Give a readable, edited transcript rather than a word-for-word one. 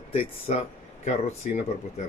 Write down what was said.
Altezza carrozzina per poter.